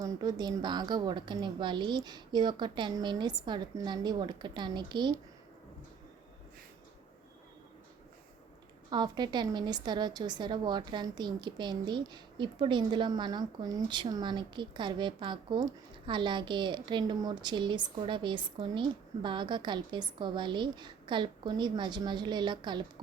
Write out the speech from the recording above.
ఉంటూ దీన్ని బాగా ఉడకనివ్వాలి. ఇది ఒక 10 మినిట్స్ పడుతుందండి ఉడకటానికి. ఆఫ్టర్ 10 మినిట్స్ తర్వాత చూసారా, వాటర్ అంతా ఇంకిపోయింది. ఇప్పుడు ఇందులో మనం కొంచెం మనకి కరివేపాకు అలాగే 2-3 చిల్లీస్ కూడా వేసుకొని బాగా కలిపేసుకోవాలి. కలుపుకొని మధ్య మధ్యలో ఇలా కలుపుకు.